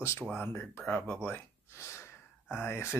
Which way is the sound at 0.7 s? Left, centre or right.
Left.